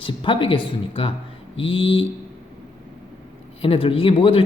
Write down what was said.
집합의 개수니까 이 얘네들 이게 뭐가 될